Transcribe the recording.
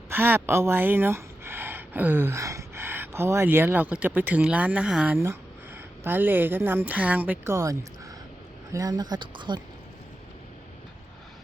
ภาพเอาไว้เนาะ เออ เพราะว่าเดี๋ยวเราก็จะไปถึงร้านอาหารเนาะ ป้าเหล่ก็นำทางไปก่อน แล้วนะคะทุกคน